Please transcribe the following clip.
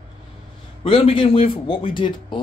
We're going to begin with what we did